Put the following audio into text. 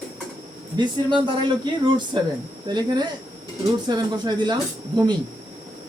বিসির মান দাঁড়াইলো কি? √7। তাহলে এখানে √7 বসাই দিলাম ভূমি।